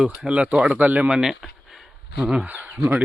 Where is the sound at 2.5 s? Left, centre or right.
Right.